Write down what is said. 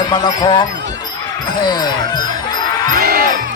มาละคอง เฮ้